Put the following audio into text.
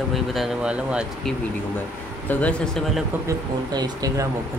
वही बताने वाला हूँ आज की वीडियो में। तो गाइस सबसे पहले आपको अपने फ़ोन का इंस्टाग्राम ओपन।